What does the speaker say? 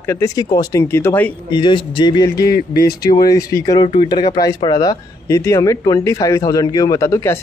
करते हैं इसकी कॉस्टिंग की। तो भाई ये जो JBL की बेस ट्यूब और स्पीकर और ट्विटर का प्राइस पड़ा था, ये थी हमें 25,000 की। मैं बता दूँ कैसे।